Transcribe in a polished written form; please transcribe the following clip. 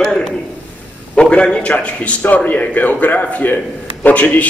Guberni, ograniczać historię, geografię, oczywiście.